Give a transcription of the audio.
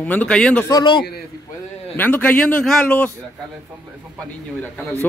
Me ando cayendo solo. Me ando cayendo en jalos. Mira, acá son pa' niños, mira, acá la.